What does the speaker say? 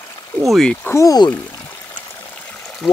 Uy, cool.